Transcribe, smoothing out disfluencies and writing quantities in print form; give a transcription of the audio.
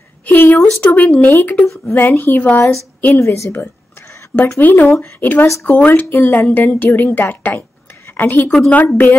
He used to be naked when he was invisible. But we know it was cold in London during that time, and he could not bear.